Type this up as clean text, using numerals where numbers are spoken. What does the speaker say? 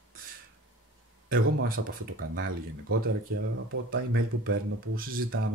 Εγώ μου άρεσε από αυτό το κανάλι γενικότερα και από τα email που παίρνω, που συζητάμε.